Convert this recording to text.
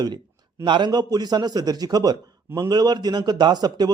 नारायणगाव पोलिसांना सदरची खबर मंगळवार दिनांक 10 सप्टेंबर.